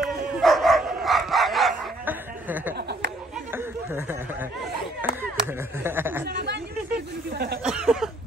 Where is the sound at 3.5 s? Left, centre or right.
Centre.